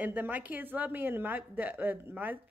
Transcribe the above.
And then my kids love me, and my